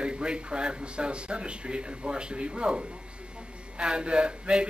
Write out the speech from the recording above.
A great cry from South Center Street and Varsity Road. And maybe.